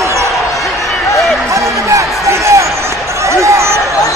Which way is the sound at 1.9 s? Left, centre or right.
Right.